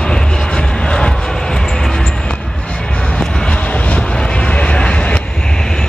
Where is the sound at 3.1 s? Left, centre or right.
Centre.